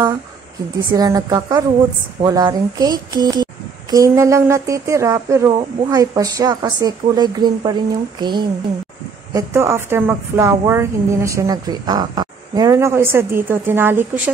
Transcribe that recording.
Hindi sila nagkaka-roots, wala rin keiki. Cane na lang natitira pero buhay pa siya kasi kulay green pa rin yung cane. Ito, after mag-flower, hindi na siya nag-react. Meron ako isa dito, tinali ko siya.